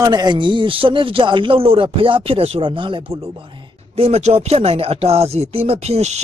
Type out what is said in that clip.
နဲ့အညီစနစ်တကျအလုပ်လုပ်တဲ့ဘုရားဖြစ်တယ်ဆိုတာနားလည်ဖို့လိုပါတယ်။သင်မကျော်ဖြတ်နိုင်တဲ့အတားအဆီးသင်မဖြေ